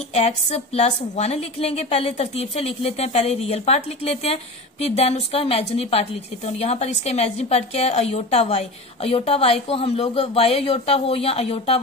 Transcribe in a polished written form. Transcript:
X plus 1 लिख लेंगे। पहले तरतीब से लिख लेते हैं, पहले रियल पार्ट लिख लेते हैं, फिर then उसका इमेजिनरी पार्ट लिख लेते हैं। और यहाँ पर इसका इमेजिनरी पार्ट क्या है, iota Y. Iota Y को हम लोग वाई अयोटा हो या अयोटा।